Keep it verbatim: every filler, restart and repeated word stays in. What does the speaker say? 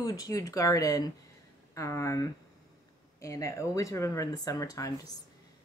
Huge, huge garden. Um, and I always remember in the summertime just